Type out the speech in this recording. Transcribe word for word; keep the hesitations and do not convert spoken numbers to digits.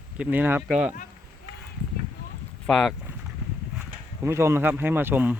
คลิปนี้นะครับก็ ฝาก คุณผู้ชมนะครับให้มาชม